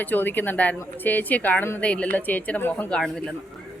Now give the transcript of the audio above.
ചോദിക്കുന്നുണ്ടായിരുന്നു, ചേച്ചിയെ കാണുന്നതേ ഇല്ലല്ലോ, ചേച്ചിയുടെ മുഖം കാണുന്നില്ലെന്ന്.